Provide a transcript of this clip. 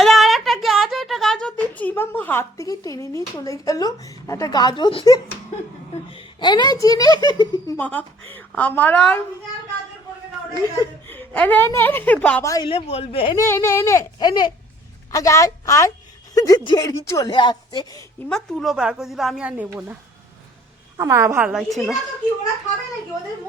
আর একটা গাজর, একটা গাজর দিচ্ছি। মাম্মা হাত থেকে টেনে নিয়ে চলে গেল একটা গাজর দিয়ে। এনে চিনি মা আমার আর এনে এনে এনে, বাবা এলে বলবে। এনে এনে এনে এনে, আগে আয় আয়। যে জেরি চলে আসছে। ইমা তুলো বার করে দিল, আমি আর নেবো না, আমার আর ভালো লাগছে না। কি ওরা খাবে নাকি? ওদের।